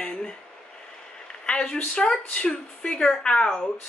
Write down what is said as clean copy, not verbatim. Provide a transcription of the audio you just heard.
As you start to figure out